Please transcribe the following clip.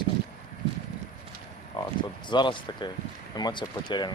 А от зараз таке емоція потеряна.